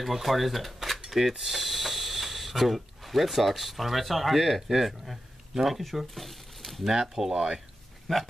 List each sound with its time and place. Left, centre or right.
0.0 s speech: centre
5.8 s speech: centre
7.3 s speech: right
8.1 s speech: centre